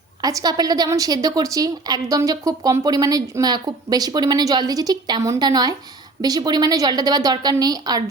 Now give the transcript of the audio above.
আজকে আপেলটা যেমন সেদ্ধ করছি, একদম যে খুব কম পরিমাণে, খুব বেশি পরিমাণে জল দিয়েছি ঠিক তেমনটা নয়, বেশি পরিমাণে জলটা দেওয়ার দরকার নেই। আর